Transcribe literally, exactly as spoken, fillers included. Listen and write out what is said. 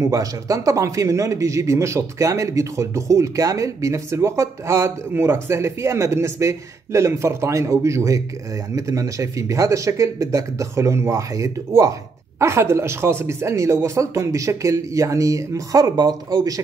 مباشرة. طبعا في منهم بيجي بمشط كامل، بيدخل دخول كامل بنفس الوقت، هاد أمورك سهلة فيه. اما بالنسبة للمفرطعين أو بيجوا هيك يعني مثل ما شايفين بهذا الشكل، بدك تدخلهم واحد واحد. أحد الأشخاص بيسألني لو وصلتهم بشكل يعني مخربط أو بشكل.